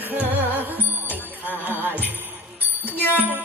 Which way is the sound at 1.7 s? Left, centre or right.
Right.